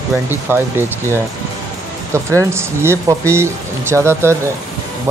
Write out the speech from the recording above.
25 days की है। तो फ्रेंड्स, ये पपी ज़्यादातर।